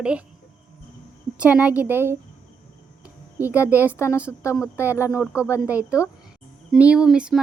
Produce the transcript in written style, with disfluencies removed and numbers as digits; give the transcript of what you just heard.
ನೋಡಿ, ಚೆನ್ನಾಗಿದೆ. ಈಗ ದೇವಸ್ಥಾನ ಸುತ್ತಮುತ್ತ ಎಲ್ಲ ನೋಡ್ಕೊ ಬಂದಾಯಿತು. ನೀವು ಮಿಸ್.